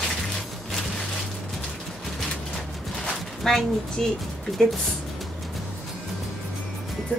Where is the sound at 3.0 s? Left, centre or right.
Centre.